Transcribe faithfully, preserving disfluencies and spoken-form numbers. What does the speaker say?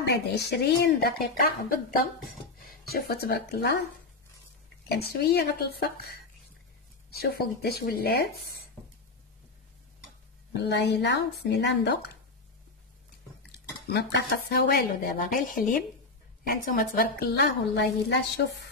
بعد عشرين دقيقة بالضبط. شوفوا تبارك الله كان شوية غتلصق، شوفوا قداش ولات. والله الا بسم الله ندوق، ما بقى خاصها والو دابا غير الحليب. هانتوما تبارك الله والله الا شوف.